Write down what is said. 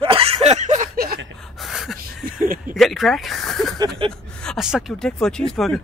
You got any crack? I suck your dick for a cheeseburger.